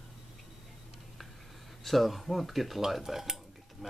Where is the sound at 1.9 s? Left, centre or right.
Centre.